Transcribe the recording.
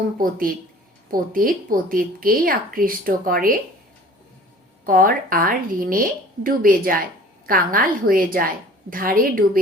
পতিত। পতিত পতিতকেই আকৃষ্ট করে, কর আর ঋণে ডুবে যায়, কাঙাল হয়ে যায়, ধারে ডুবে।